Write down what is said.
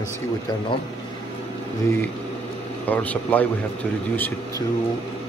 See, we turn on the power supply. We have to reduce it to